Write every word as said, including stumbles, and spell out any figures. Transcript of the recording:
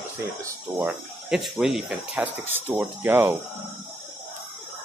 See the store. It's really fantastic store to go.